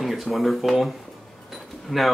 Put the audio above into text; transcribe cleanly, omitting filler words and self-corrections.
It's wonderful. Now,